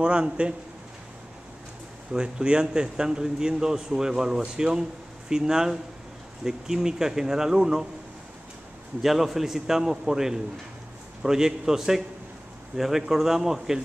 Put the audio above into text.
Morante. Los estudiantes están rindiendo su evaluación final de Química General 1. Ya los felicitamos por el proyecto SEC. Les recordamos que el